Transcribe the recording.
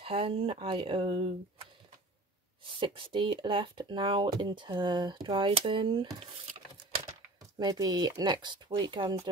10. I owe 60 left now into driving. Maybe next week I'm